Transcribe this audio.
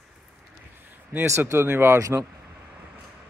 Nije sad to ni važno.